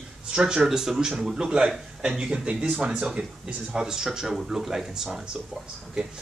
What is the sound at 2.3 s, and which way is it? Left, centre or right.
A man's voice, right.